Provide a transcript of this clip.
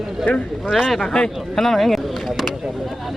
అన్న.